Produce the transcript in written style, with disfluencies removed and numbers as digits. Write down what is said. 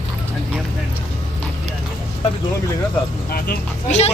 अभी दोनों मिलेंगे ना साथ में।